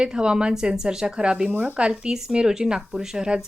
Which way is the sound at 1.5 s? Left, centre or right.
Right.